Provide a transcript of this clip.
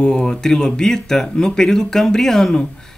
trilobita no período cambriano.